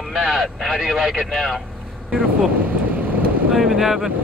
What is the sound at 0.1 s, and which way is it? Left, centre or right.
Speech, centre.